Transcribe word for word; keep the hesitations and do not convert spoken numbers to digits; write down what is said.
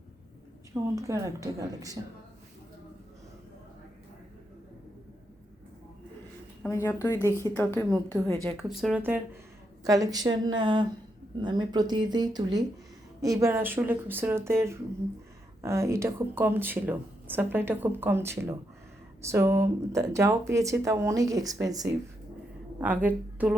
চমৎকার একটা কালেকশন। আমি যতই দেখি ততই মুগ্ধ হয়ে যায়। খুবসুরতের কালেকশন আমি প্রতিদিনই তুলি। এইবার আসলে খুবসুরতের এটা খুব কম ছিল, সাপ্লাইটা খুব কম ছিল। সো যাও পেয়েছি তাও অনেক এক্সপেন্সিভ আগের তুলনায়।